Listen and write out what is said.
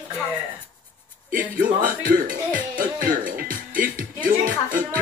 Yeah. If you're a girl, if you're a